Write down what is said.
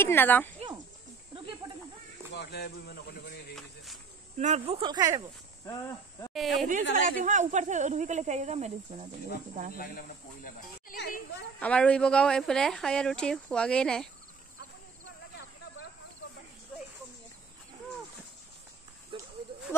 নাযাওঁ। नटबुक खोल खाइ যাব। रील्स बनाती हूँ, ऊपर से रूही को लेके आइएगा, मैं रील्स बना दूंगी। আমাৰ ৰুহি বগাও এইফালে ইয়াত উঠি হোৱাগেই নাই।